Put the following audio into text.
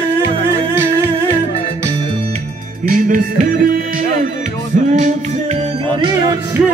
I bez tebe sunce grijat će.